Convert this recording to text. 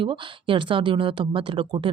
ನೀವು 2792 ಕೋಟಿ.